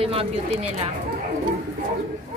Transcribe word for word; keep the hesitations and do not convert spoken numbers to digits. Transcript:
Yung mga beauty nila.